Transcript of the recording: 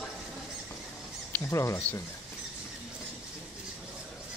ふらふらしてるね。